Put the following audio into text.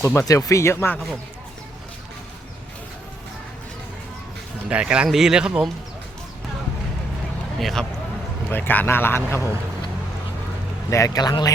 คนมาเซลฟี่เยอะมากครับผม แดดกำลังดีเลยครับผม นี่ครับ บรรยากาศหน้าร้านครับผม แดดกำลังแรง